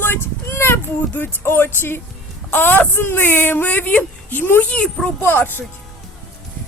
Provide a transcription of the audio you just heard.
Не будуть очі, а з ними він й мої пробачить.